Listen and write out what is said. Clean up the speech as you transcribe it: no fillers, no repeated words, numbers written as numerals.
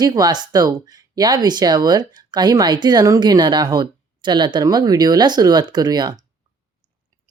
वास्तव या विषयावर काही माहिती जाणून घेणार आहोत. चला तर मग व्हिडिओला सुरुवात करूया.